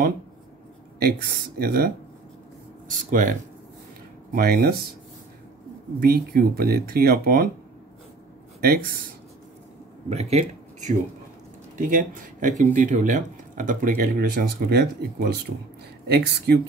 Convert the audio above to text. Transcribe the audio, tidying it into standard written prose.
X याचा square minus B cube म्हणजे three upon x bracket cube. ठीक आहे, या किमती ठेवल्या. आता पुढे कॅल्क्युलेशन्स करूयात. Equals to x cube.